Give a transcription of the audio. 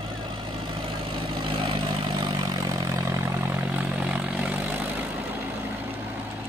(no speech)